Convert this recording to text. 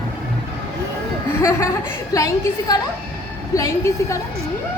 Flying কিসি করো, flying কিসি করো।